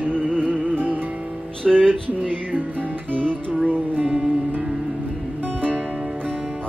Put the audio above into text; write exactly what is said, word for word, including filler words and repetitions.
Sits near the throne.